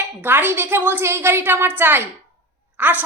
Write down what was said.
গাড়ি দেখে বলছে এই গাড়িটা আমার চাই। আর।